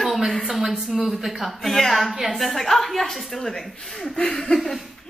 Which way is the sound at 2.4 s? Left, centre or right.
Centre.